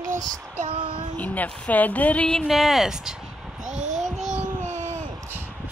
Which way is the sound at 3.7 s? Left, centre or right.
Centre.